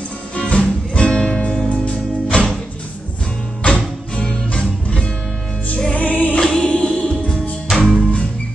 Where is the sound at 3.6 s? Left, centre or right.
Left.